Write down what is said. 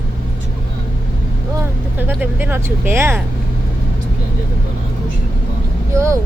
Ua, twb qhia koj tias mus tej no tshwm pem. Yog.